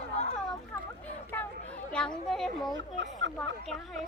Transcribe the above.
것처럼 하면 땅 양들이 먹을 수밖에 할.